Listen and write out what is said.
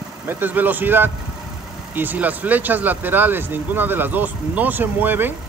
Metes velocidad y si las flechas laterales, ninguna de las dos, no se mueven,